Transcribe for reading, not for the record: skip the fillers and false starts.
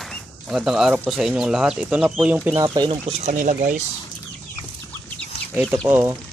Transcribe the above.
Magandang araw po sa inyong lahat. Ito na po yung pinapainom po sa kanila, guys. Ito po, oh.